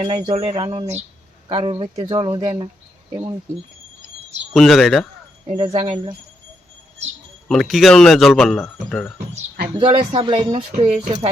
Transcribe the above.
নাই, জলের আনো নেই, কারোর বাড়িতে জলও দেয় না, এমন কি। কোন জায়গায় এটা? এটা জাঙ্গাইল। মানে কি কারণে জল পান না আপনারা? জলের সাপ্লাই নষ্ট হয়েছে।